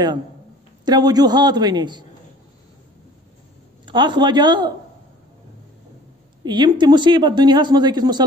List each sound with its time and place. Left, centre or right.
0.8 s speech: centre
3.8 s speech: centre
6.4 s speech: centre